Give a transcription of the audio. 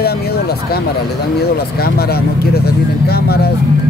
Le da miedo las cámaras, le dan miedo las cámaras, no quiere salir en cámaras.